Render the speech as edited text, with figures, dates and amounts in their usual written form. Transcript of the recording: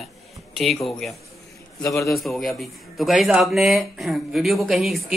ठीक हो गया, ज़बरदस्त हो गया अभी। तो गाइस आपने वीडियो को कहीं।